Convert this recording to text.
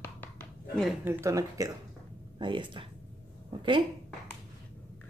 Miren el tono que quedó. Ahí está. ¿Ok?